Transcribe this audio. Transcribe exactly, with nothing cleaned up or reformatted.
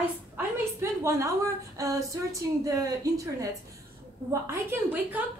I, I may spend one hour uh, searching the internet. I can wake up.